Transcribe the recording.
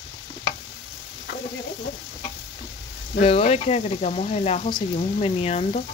Luego de que agregamos el ajo, seguimos meneando.